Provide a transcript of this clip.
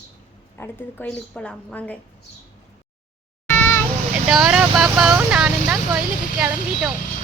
அடுத்தது கோயிலுக்கு போகலாம் வாங்க. டோரா பாப்பாவும் நானும் தான் கோயிலுக்கு கிளம்பிட்டோம்.